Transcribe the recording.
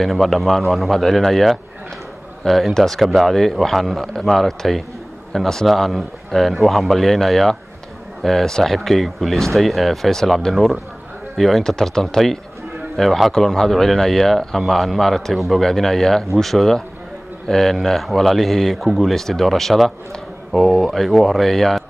Ba dhammaan waanu mahad celinayaa. Intaas ka bacdi waxaan maaragtay asna aan u hambalyaynayaa saaxiibkayga guuleystay Faysal Cabdinuur iyo inta tartantay. Waxaa kaloo mahad u celinayaa ama aan maaragtay u bogaadinayaa guushooda walaalihii ku guuleystay doorashada oo ay u horeeyaan.